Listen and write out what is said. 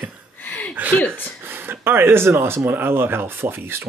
Cute. All right, this is an awesome one. I love how fluffy